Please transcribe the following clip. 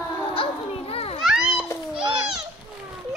Open it up.